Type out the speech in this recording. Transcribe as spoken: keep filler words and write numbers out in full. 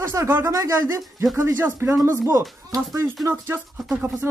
Arkadaşlar Gargamel geldi. Yakalayacağız. Planımız bu. Pastayı üstüne atacağız. Hatta kafasına.